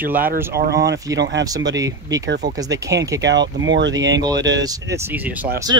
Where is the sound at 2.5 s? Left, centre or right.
Centre.